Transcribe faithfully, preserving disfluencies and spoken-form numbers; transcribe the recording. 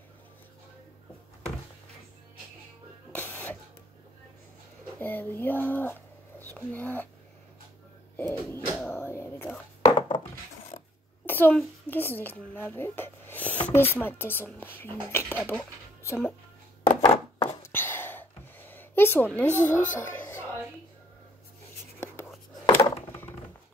There we are. This one there. There we are. There we go. So this is Maverick. This might just some huge pebble. Some. This one, this is also good.